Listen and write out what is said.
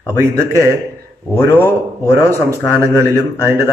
അപ്പോൾ ഇതൊക്കെ ഓരോ ഓരോ സംസ്ഥാനങ്ങളിലും അതിന്റെതായ.